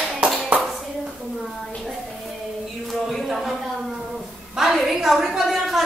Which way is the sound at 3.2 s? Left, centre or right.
Centre.